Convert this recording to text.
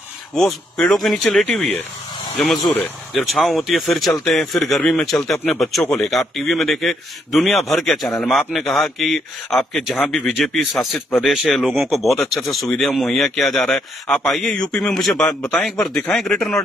वो पेड़ों के नीचे लेटी हुई है। जो मजदूर है, जब छांव होती है फिर चलते हैं, फिर गर्मी में चलते हैं अपने बच्चों को लेकर। आप टीवी में देखें, दुनिया भर के चैनल में आपने कहा कि आपके जहां भी बीजेपी शासित प्रदेश है, लोगों को बहुत अच्छे से सुविधा मुहैया किया जा रहा है। आप आइए यूपी में, मुझे बताएं, एक बार दिखाएं ग्रेटर नोएडा।